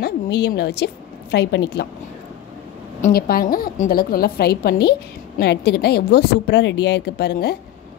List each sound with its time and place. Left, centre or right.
0.0 s a woman's voice: left
3.0 s a woman's voice: left